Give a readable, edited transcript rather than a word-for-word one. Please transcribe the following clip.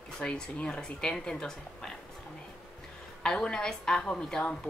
Que soy insulino resistente, entonces, bueno, eso no me... ¿Alguna vez has vomitado en